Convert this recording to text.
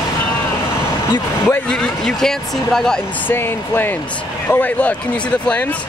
You can't see, but I got insane flames. Oh wait, look, can you see the flames?